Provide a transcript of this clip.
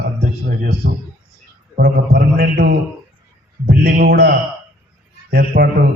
అధ్యక్షులుగా చేస్తూ మరొక పర్మనెంట్ బిల్డింగ్ కూడా ఏర్పాటు.